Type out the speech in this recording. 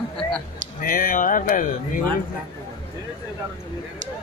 నేనేం అనట్లేదు మీ గురించి.